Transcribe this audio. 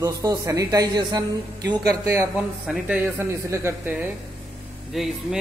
दोस्तों सैनिटाइजेशन क्यों करते हैं अपन? सैनिटाइजेशन इसलिए करते हैं जो इसमें।